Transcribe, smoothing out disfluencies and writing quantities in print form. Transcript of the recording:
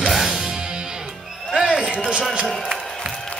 Hey, bitte schön.